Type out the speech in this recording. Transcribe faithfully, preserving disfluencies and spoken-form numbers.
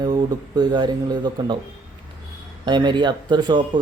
ഉടുപ്പ് കാര്യങ്ങൾ ഇതൊക്കെ ഉണ്ടാവും. അതേമാതിരി അത്തർ ഷോപ്പ്.